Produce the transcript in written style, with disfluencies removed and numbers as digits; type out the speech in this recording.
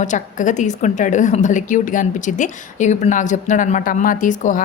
చక్కగా తీసుకుంటాడు. భలే క్యూట్గా అనిపించింది. ఇప్పుడు నాకు చెప్తున్నాడు అనమాట, అమ్మ తీసుకో.